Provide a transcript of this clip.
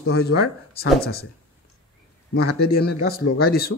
হৈ যোৱাৰ চান্স আছে। মই হাতেদি এনে জাষ্ট লগাই দিছোঁ।